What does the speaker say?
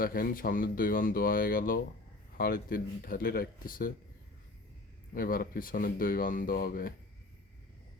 দেখেন সামনের দুই বান দোয়া হয়ে গেল, হাঁড়িতে ঢেলে রাখতেছে। এবার পিছনের দুই বান দোয়াবে।